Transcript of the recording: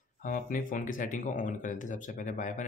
हम अपने फ़ोन की सेटिंग को ऑन कर लेते हैं। सबसे पहले वाईफाई।